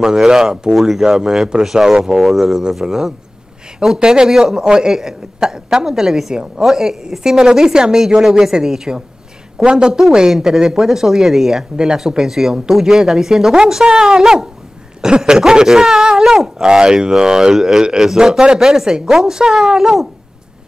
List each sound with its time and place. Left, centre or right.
0.0 s speech: centre